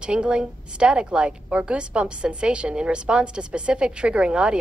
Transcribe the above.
Tingling, static-like, or goosebumps sensation in response to specific triggering audio.